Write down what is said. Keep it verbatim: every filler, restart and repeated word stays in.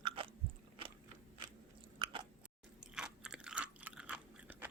(no speech)